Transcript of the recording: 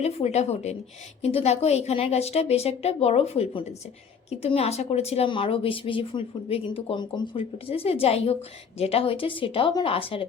ফুলটা ফোটেনি। কিন্তু দেখো এইখানের গাছটা বেশ একটা বড় ফুল ফুটেছে, কিন্তু আমি আশা করেছিলাম আরও বেশি বেশি ফুল ফুটবে, কিন্তু কম কম ফুল ফুটেছে। সে যাই হোক, যেটা হয়েছে সেটাও আমার আশার।